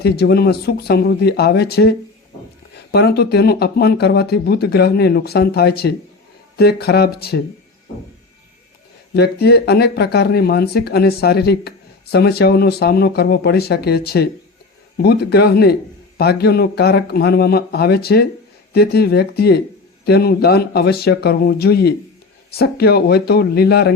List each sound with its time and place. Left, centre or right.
0.0 s speech: left
9.1 s speech: left